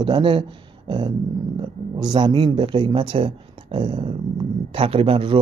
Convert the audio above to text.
دادن زمین به قیمت تقریبا.